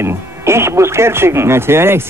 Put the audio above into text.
Ich muss Geld schicken. Natürlich.